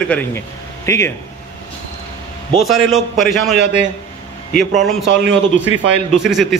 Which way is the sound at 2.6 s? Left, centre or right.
Centre.